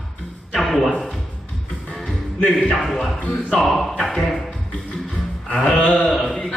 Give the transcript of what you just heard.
จับหัวหนึ่งจับหัวสองจับแก้ม เออพี่